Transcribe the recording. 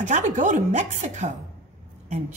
I got to go to Mexico. And